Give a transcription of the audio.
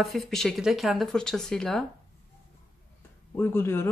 Hafif bir şekilde kendi fırçasıyla uyguluyorum.